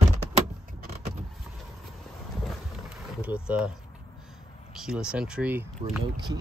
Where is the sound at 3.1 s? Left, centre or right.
Centre.